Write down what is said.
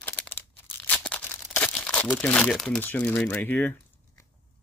What can we get from this Chilling Reign right here?